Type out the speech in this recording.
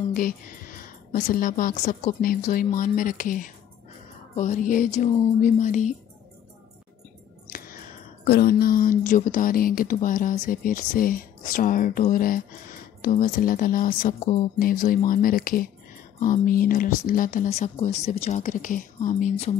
होंगे। बस अल्लाह पाक सबको अपने हिफ्ज़ ईमान में रखे। और ये जो बीमारी कोरोना जो बता रहे हैं कि दोबारा से फिर से स्टार्ट हो रहा है, तो बस अल्लाह ताला सबको अपने हिफ्ज़ ईमान में रखे, आमीन। और अल्लाह ताला सबको इससे बचा के रखे, आमीन।